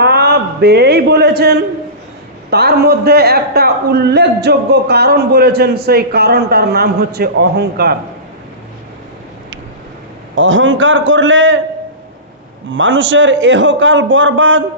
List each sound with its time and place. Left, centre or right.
0.0 s a man's voice: right
10.3 s a man's voice: right
12.7 s a man's voice: right